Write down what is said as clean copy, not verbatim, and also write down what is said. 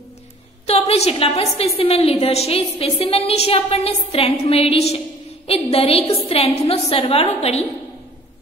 તો આપણે જેટલા પણ સ્પેસિમેન લીધા છે, એ સ્પેસિમેનની જે આપણને સ્ટ્રેન્થ મળી છે, એ દરેક સ્ટ્રેન્થનો સરવાળો કરી.